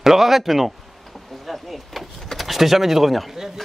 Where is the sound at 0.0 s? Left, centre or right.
Centre.